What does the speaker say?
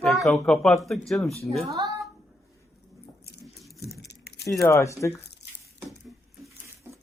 Kapattık canım şimdi. Ya. Bir daha açtık.